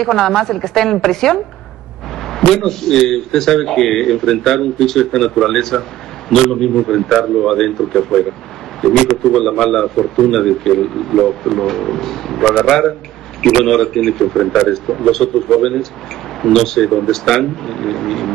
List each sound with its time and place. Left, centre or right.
0.0 s speech: centre
13.7 s speech: centre